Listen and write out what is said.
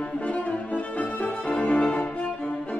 (no speech)